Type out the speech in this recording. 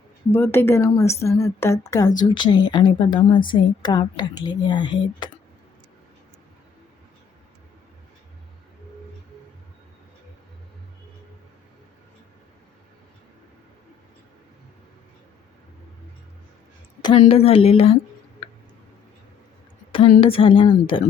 व ते गरम असताना त्यात काजूचे आणि बदामाचे काप टाकलेले आहेत. थंड झाल्यानंतर.